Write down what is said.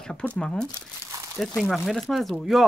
Kaputt machen. Deswegen machen wir das mal so. Ja.